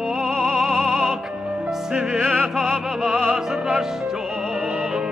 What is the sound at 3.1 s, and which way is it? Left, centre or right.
Opera, right.